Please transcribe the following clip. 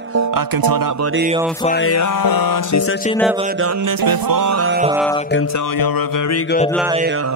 I can tell that body on fire. She said she never done this before. I can tell you're a very good liar.